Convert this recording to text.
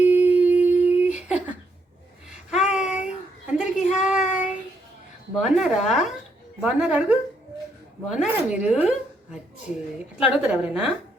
Hi అందరికీ hi. బాగున్నారా? బాగున్నారా? అడుగు, బాగున్నారా మీరు? అచ్చి అట్లా అడుగుతారు ఎవరైనా?